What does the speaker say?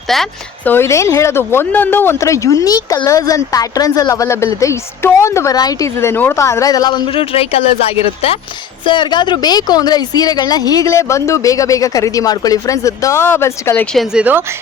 So ಇದೇನು ಹೇಳೋದು, ಒಂದೊಂದು ಒಂಥರ unique colours and patterns ಅಲ್ಲಿ ಅವೈಲಬಲ್ ಇದೆ. ಇಷ್ಟೊಂದು ವೆರೈಟೀಸ್ ಇದೆ ನೋಡ್ತಾ ಇದ್ರೆ. ಇದೆಲ್ಲ ಬಂದ್ಬಿಟ್ಟು ಟ್ರೈ ಕಲರ್ಸ್ ಆಗಿರುತ್ತೆ. ಸೊ ಯಾರಿಗಾದ್ರೂ ಬೇಕು ಅಂದರೆ ಈ ಸೀರೆಗಳನ್ನ ಈಗಲೇ ಬಂದು ಬೇಗ ಬೇಗ ಖರೀದಿ ಮಾಡ್ಕೊಳ್ಳಿ friends. The best collections ಇದು.